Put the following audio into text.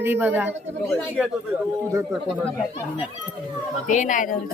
बघा. ते नाही.